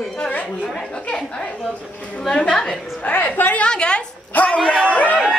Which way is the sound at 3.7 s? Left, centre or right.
Left.